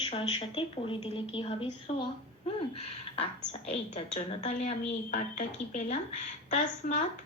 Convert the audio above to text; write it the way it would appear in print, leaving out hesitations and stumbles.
সাথে পড়ে দিলে কি হবে? সোয়া। আচ্ছা, এইটার জন্য তাহলে আমি এই পার্টটা কি পেলাম? তাসমাৎ।